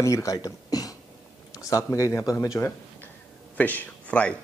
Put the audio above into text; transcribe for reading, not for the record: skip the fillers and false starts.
पनीर का आइटम। साथ में गाइस यहाँ पर हमें जो है फिश फ्राई।